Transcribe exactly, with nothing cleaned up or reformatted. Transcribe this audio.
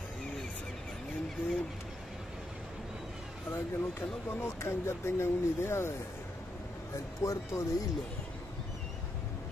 Ahí exactamente. Para que los que no conozcan ya tengan una idea de el puerto de Ilo.